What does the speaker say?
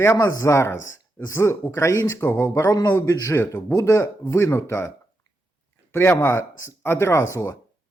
Прямо зараз з українського оборонного бюджету буде винуто прямо одразу.